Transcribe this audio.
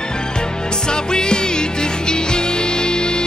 Забытых.